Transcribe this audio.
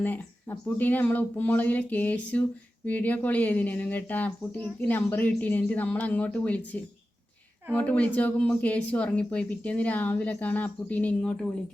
അപ്പൂട്ടീനെ നമ്മൾ ഉപ്പുമുളകിലെ Keshu video call ചെയ്തിനേനും കേട്ടാ. അപ്പൂട്ടിക്ക് number കിട്ടീനെ. എന്നിട്ട് നമ്മൾ അങ്ങോട്ട് വിളിച്ച് നോക്കുമ്പോൾ കേശു ഉറങ്ങിപ്പോയി. പിറ്റേന്ന് രാവിലെ കാണാൻ അപ്പൂട്ടീനെ ഇങ്ങോട്ട് വിളിക്കും.